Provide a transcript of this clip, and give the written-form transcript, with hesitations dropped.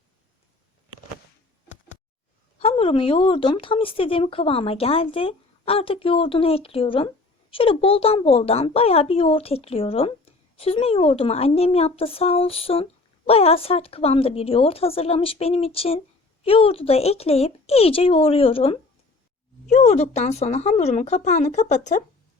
Hamurumu yoğurdum. Tam istediğim kıvama geldi. Artık yoğurdunu ekliyorum. Şöyle boldan boldan bayağı bir yoğurt ekliyorum. Süzme yoğurdumu annem yaptı sağ olsun. Bayağı sert kıvamda bir yoğurt hazırlamış benim için. Yoğurdu da ekleyip iyice yoğuruyorum. Yoğurduktan sonra hamurumun kapağını kapatıp